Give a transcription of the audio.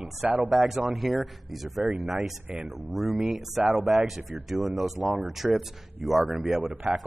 Saddlebags on here. These are very nice and roomy saddlebags. If you're doing those longer trips, you are going to be able to pack